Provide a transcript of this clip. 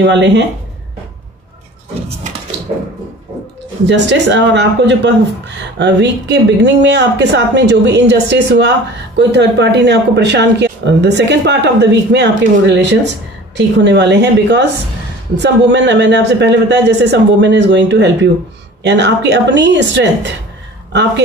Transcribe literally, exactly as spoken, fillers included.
वाले हैं। जस्टिस, और आपको जो वीक के बिगनिंग में आपके साथ में जो भी इनजस्टिस हुआ, कोई थर्ड पार्टी ने आपको परेशान किया, the second part of the week में आपके वो रिलेशंस ठीक होने वाले हैं। Because some women, मैंने आपसे पहले बताया जैसे some women is going to help you, and आपकी अपनी स्ट्रेंथ, आपके।